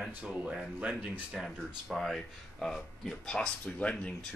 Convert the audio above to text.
And lending standards by possibly lending to.